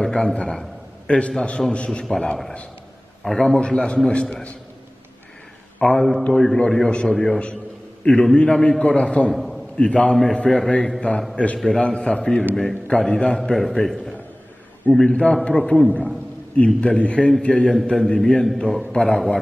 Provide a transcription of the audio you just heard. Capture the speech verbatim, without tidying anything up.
Alcántara, estas son sus palabras. Hagámoslas nuestras. Alto y glorioso Dios, ilumina mi corazón y dame fe recta, esperanza firme, caridad perfecta, humildad profunda, inteligencia y entendimiento para guardar.